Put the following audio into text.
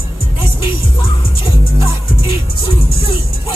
That's me. K-I-N-G.